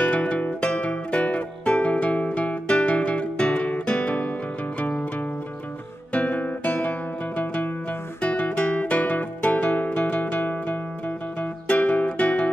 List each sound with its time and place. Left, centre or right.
0.0 s music: left
6.1 s music: left